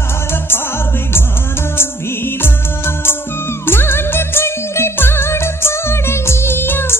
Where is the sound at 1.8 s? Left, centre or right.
Left.